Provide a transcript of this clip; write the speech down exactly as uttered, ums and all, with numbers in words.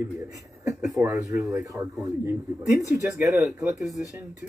Idiot. Before I was really like hardcore into GameCube. Like, Didn't you just get a collector's edition too?